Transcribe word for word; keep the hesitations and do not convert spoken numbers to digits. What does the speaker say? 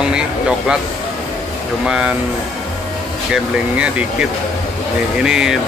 Nih coklat, cuman gamblingnya dikit. Nih, ini.